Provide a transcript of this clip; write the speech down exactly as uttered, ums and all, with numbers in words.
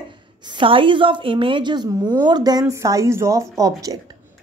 Size of image is more than size of object.